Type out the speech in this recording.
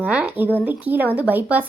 இது வந்து கீழே வந்து பைபாஸ்.